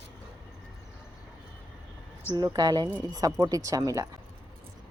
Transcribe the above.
Full కాయలైన ఇది support ఇచ్చాము ఇలా.